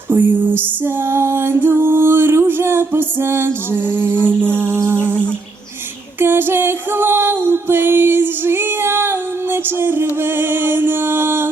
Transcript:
Ой, у саду ружа посаджена, каже хлопець, же я не червена.